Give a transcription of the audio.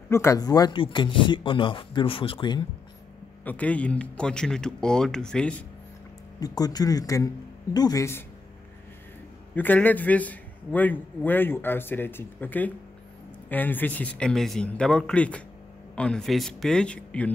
Look at what you can see on our beautiful screen. Okay, you continue to hold this. You continue, you can do this. You can let this where you have selected, okay? And this is amazing. Double click on this page. You